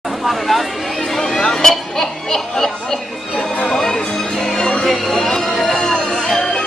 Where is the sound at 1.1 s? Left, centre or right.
Centre.